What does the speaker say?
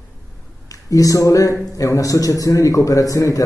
Il Sole è un'associazione di cooperazione.